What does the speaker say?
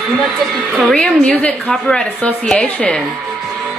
Korean Music Copyright Association.